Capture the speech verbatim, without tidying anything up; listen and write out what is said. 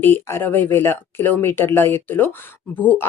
అరవై వేల కిలోమీటర్ల ఎత్తులో భూ.